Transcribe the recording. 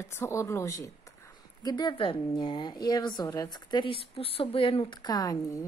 Co odložit? Kde ve mně je vzorec, který způsobuje nutkání?